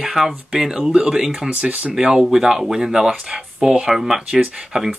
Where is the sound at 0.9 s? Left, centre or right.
Right.